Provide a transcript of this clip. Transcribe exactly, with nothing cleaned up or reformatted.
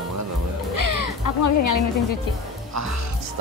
Aku nggak bisa nyalain mesin cuci. Ah.